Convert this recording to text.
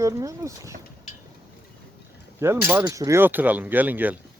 Görmüyorsunuz ki. Gelin bari şuraya oturalım. Gelin gelin.